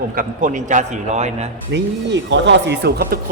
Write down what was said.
ผมกับพวกนินจา 400 นะ นี่ขอท่อสี่สูบครับทุกคน